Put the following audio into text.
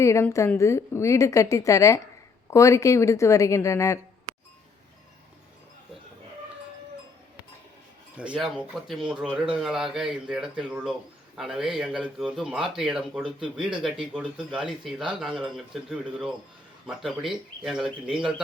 இடம் தந்து வீடு கட்டித்தர கோரிக்கை விடுத்து வருகின்றனர். ஐயா, 33 வருடங்களாக இந்த இடத்தில் உள்ளோம். எனவே எங்களுக்கு மாற்று இடம் கொடுத்து வீடு கட்டி கொடுத்து காலி செய்தால் நாங்கள் அங்கே சென்று விடுகிறோம். மற்றபடி எங்களுக்கு நீங்கள்.